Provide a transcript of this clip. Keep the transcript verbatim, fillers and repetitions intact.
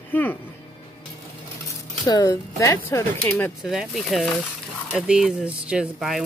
Hmm. So that total came up to that because of these is just buy